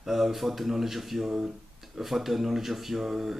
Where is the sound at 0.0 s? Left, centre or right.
Centre.